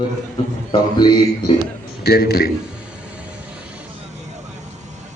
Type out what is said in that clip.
Completely, gently.